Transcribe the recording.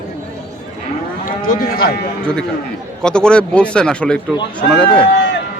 যদি খায়। যদি খায়। কত করে বলছেন আসলে একটু শোনা যাবে?